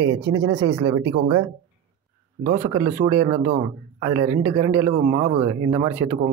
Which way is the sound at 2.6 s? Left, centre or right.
Centre.